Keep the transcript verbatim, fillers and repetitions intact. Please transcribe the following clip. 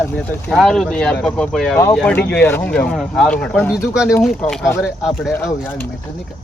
મેં તો સારું તો યાર પકો ભાઈ આવી ગયા. ભાવ પડી ગયો યાર, શું કેવું? સારું. પણ બીજું કાને હું કહું ખબર હે? આપણે હવે આવી મેટર નહીં.